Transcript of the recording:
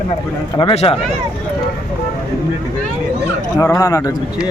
Ramesh Ramana Nadu.